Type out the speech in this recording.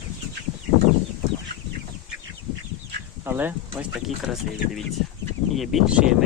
Але ось такі красиві, дивіться. Є більші, є.